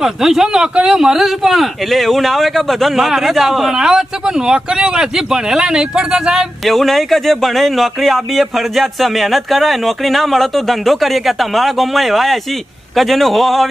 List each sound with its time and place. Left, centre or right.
0.0 s speech: centre
3.7 s speech: centre
6.6 s speech: centre